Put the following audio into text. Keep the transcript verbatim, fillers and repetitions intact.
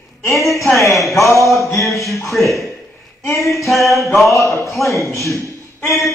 Anytime God gives you credit, anytime God acclaims you, anytime